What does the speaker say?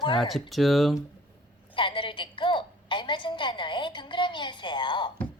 자, 집중. 단어를 듣고 알맞은 단어에 동그라미 하세요.